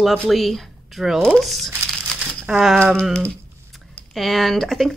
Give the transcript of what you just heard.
Lovely drills. And I think